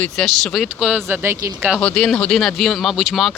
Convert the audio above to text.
Швидко, за декілька годин, година-дві, мабуть, максимум.